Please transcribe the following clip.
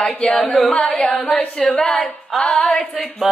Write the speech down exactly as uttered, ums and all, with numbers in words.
Yanıma yanaşıver artık.